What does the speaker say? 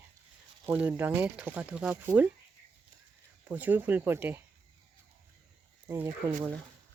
হলুদ রঙের থোকা থোকা ফুল, প্রচুর ফুল ফোটে। এই যে ফুলগুলো।